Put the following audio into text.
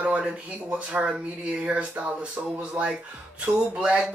On, and he was her immediate hairstylist. So it was like two black